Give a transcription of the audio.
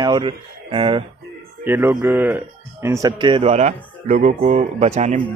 और ये लोग इन सब के द्वारा लोगों को बचाने।